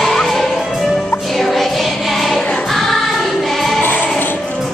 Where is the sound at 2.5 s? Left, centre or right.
Centre.